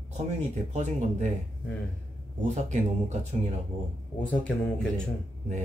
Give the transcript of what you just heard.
커뮤니티에 퍼진 건데 오사케 노무 까충이라고. 오사케 너무 개충. 네.